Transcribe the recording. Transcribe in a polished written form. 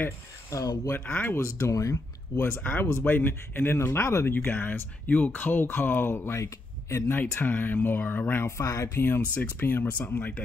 What I was doing was I was waiting, and then a lot of you guys, you'll cold call like at nighttime or around 5 p.m., 6 p.m. or something like that.